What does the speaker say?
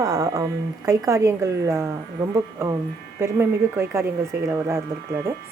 கைகாரியங்கள், ரொம்ப பெருமைமிகு கைகாரியங்கள் செய்கிறவராக இருந்திருக்கிறாரு.